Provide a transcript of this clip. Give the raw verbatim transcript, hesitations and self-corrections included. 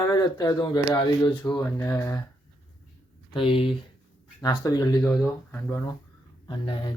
હવે અત્યારે તો હું ઘરે આવી ગયો છું અને કંઈ નાસ્તો બી કરી લીધો હતો હાંડવાનો અને.